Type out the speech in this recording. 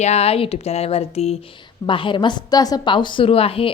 या यूट्यूब चॅनलवरती. बाहेर मस्त असं पाऊस सुरू आहे.